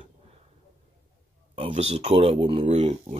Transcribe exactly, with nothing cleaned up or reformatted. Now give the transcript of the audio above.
Officers caught up with Marie when